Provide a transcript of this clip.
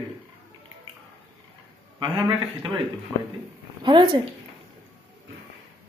ভাই, আমরা একটা খেতে পারি তো বাড়িতে। ভালো আছে।